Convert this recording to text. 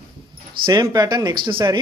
Same pattern next saree.